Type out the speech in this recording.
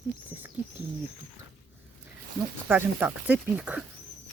Дивіться, скільки її тут. Ну, скажімо так, це пік.